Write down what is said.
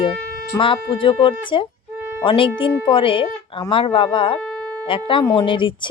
মা পুজো করছে। অনেক দিন পরে আমার বাবার একটা মনের ইচ্ছে।